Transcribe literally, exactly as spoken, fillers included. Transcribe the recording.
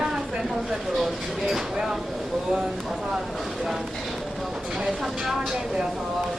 학생 컨셉으로 준비했고요. 좋은 자선 이런 동호회 참여하게 되어서.